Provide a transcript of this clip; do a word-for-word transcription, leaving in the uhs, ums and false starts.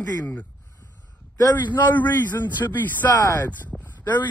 There is no reason to be sad. There is